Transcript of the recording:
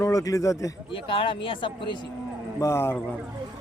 ओळखली जाते? ये काळा मिया सब कुरेशी. बर बर.